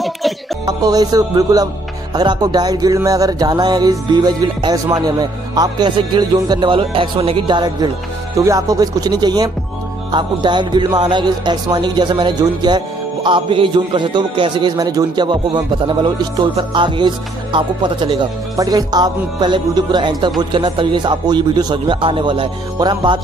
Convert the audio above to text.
आपको गाइस बिल्कुल अगर आपको डायरेक्ट गिल्ड में अगर जाना है इस B veg guild x मानिया में, आप कैसे गिल्ड ज्वाइन करने वाले हो एक्स मानिया की डायरेक्ट गिल्ड, क्योंकि आपको गाइस कुछ नहीं चाहिए, आपको डायरेक्ट गिल्ड में आना है गाइस एक्स मानिया की। जैसे मैंने ज्वाइन किया है वो आप भी कहीं ज्वाइन कर सकते हो। वो कैसे गाइस मैंने ज्वाइन किया वो आपको मैं बताने वाला हूँ, इस स्टोरी पर आगे गाइस आपको पता चलेगा। बट गाइस आप पहले वीडियो पूरा एंड तक वॉच करना, तभी गाइस आपको ये वीडियो समझ में आने वाला है। और हम बात